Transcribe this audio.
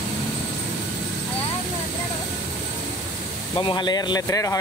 Vamos a leer letreros a